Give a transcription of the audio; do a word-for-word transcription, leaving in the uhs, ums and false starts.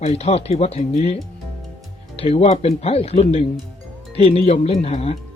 ไปทอดที่วัดแห่งนี้ ถือว่าเป็นพระอีกรุ่นหนึ่งที่นิยมเล่นหา